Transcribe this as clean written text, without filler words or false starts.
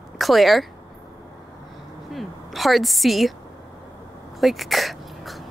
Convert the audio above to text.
Claire. Hard C. Like K.